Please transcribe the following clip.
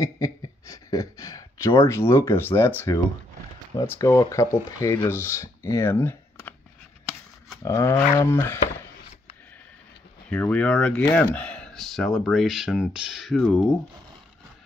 George Lucas, that's who. Let's go a couple pages in. Here we are again. Celebration 2.